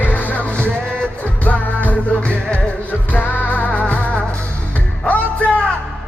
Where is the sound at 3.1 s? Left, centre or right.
Left.